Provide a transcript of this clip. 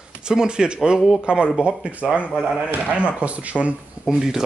45 Euro kann man überhaupt nichts sagen, weil alleine der Eimer kostet schon um die